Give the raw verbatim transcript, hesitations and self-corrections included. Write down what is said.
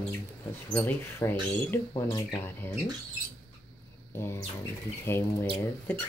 Was really frayed when I got him. And he came with the